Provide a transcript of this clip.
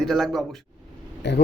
এটা লাগবে অবশ্যই। এখন।